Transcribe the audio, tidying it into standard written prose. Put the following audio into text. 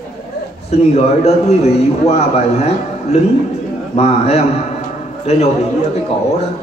Xin gửi đến quý vị qua bài hát Lính Mà Em. Để nhô bị cái cổ đó.